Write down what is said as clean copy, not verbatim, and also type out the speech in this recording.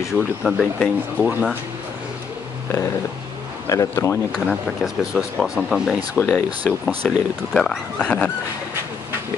Julho também tem urna eletrônica, né, para que as pessoas possam também escolher aí o seu conselheiro tutelar.